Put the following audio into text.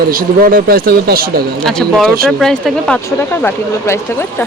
শুধু বড়টার প্রাইস থাকবে 500 টাকা। আচ্ছা, বড়টার প্রাইস থাকবে 500 টাকা, আর বাকিগুলোর প্রাইস থাকবে।